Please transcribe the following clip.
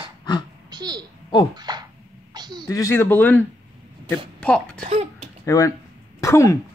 P. Oh. P. Did you see the balloon? It popped. It went boom.